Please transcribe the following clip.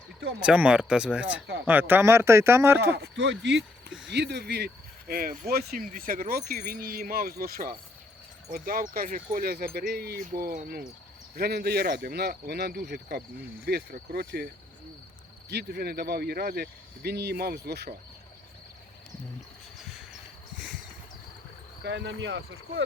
І то Ця Марта зветься. Так, А, та Марта і та Марта? Так, то дідові 80 років, він її мав з лоша. Отдав, каже, Коля, забери її, бо ну, вже не дає ради. Вона дуже така бистра. Коротше, дід вже не давав їй ради, він її мав з лоша. Каже, на м'ясо. Шкода.